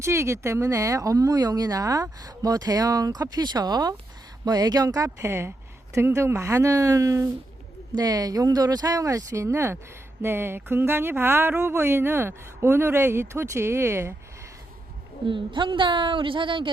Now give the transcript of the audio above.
토지이기 때문에 업무용이나 뭐 대형 커피숍, 뭐 애견 카페 등등 많은 용도로 사용할 수 있는 금강이 바로 보이는 오늘의 이 토지, 평당 우리 사장님께.